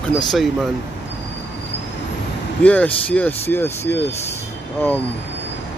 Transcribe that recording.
Can I say, man? Yes.